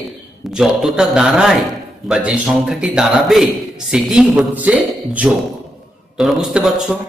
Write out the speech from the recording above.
যতটা দাঁড়ায় বা যে সংখ্যাটি দাঁড়াবে সেটিই হচ্ছে যোগ। তোমরা বুঝতে পারছো?